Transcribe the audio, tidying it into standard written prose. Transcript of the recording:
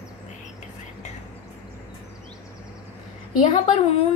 Very different. यहाँ पर उन्होंने।